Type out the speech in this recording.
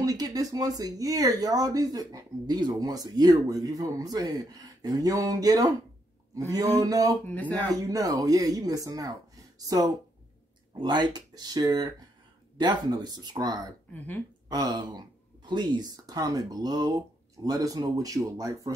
Only get this once a year, y'all. These are once a year wigs. You feel what I'm saying? If you don't get them, if you don't know, now you know. Yeah, you missing out. So, like, share, definitely subscribe. Please comment below. Let us know what you would like for